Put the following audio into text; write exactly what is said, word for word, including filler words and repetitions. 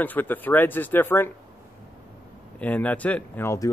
With the threads is different. And that's it. And I'll do